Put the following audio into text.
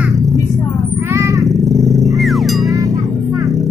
Bisa.